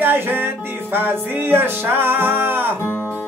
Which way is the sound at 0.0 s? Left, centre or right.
Right.